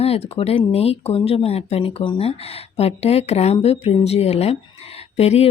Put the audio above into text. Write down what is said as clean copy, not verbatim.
இது கூட நெய் கொஞ்சமாக ஆட் பண்ணிக்கோங்க. பட்டை, கிராம்பு, பிரிஞ்சி இலை, பெரிய.